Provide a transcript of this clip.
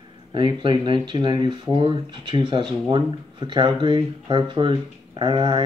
And he played 1994 to 2001 for Calgary, Hartford, Anaheim.